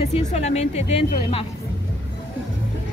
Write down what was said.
Decir solamente dentro de Majes.